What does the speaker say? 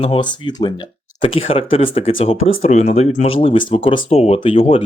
Освітлення. Такі характеристики цього пристрою надають можливість використовувати його.